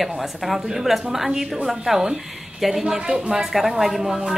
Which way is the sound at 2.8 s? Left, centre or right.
Centre.